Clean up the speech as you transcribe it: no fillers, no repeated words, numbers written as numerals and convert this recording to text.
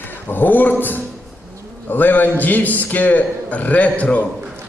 Гурт Левандівське ретро.